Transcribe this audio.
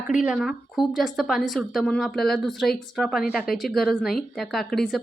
काकडीला ना खूप जास्त पाणी सुटतं, म्हणून आपल्याला दुसरं एक्स्ट्रा पाणी टाकायची गरज नाही. त्या काकडीचं.